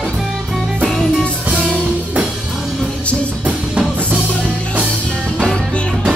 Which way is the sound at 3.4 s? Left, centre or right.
Right.